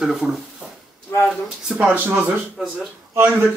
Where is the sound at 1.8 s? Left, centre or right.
Right.